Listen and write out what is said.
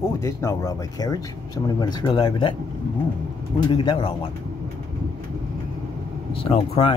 Oh, there's no railway carriage. Somebody went a thrill over that. Ooh, look at that old one. It's an old crane.